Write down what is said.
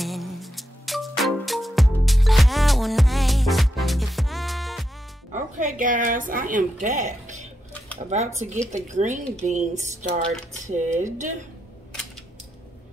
How nice if I. Okay guys, I am back. About to get the green beans started.